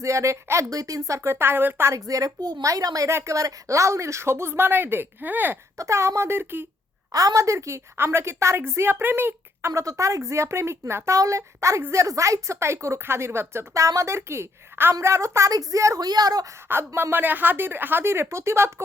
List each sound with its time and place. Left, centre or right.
0.0 s a woman's voice: right
0.7 s a woman's voice: right
2.0 s a woman's voice: right
3.2 s a woman's voice: right
5.7 s a woman's voice: right
7.1 s a woman's voice: right
7.9 s a woman's voice: right
9.7 s a woman's voice: right
11.2 s a woman's voice: right
13.7 s a woman's voice: right
15.5 s a woman's voice: right
16.6 s a woman's voice: right